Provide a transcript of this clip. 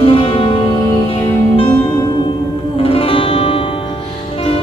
(no speech)